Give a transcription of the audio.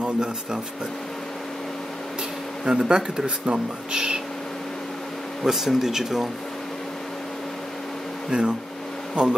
All that stuff, but on the back there's not much. Western Digital, you know, all.